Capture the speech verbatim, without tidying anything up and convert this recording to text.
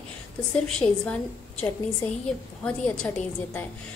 तो सिर्फ शेज़वान चटनी से ही ये बहुत ही अच्छा टेस्ट देता है।